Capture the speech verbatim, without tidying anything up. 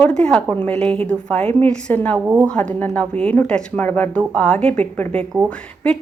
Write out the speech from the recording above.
ಹುರಿದು ಹಾಕೊಂಡ್ಮೇಲೆ ಇದು five minutes ನಾವು ಅದನ್ನು ನಾವು ಏನು ಟಚ್ ಮಾಡಬಾರ್ದು, ಹಾಗೆ ಬಿಟ್ಬಿಡಬೇಕು. ಬಿಟ್ಟು.